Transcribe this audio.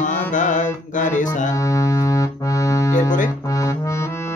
গা গা রে সা। এরপরে।